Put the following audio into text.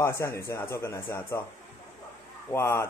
像女生阿祖跟男生阿祖，哇。